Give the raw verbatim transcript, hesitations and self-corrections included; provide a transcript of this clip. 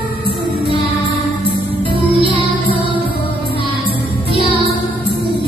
Wiosna, buja po bokach, wiosna.